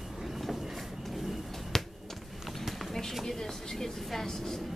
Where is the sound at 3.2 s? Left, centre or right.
Centre.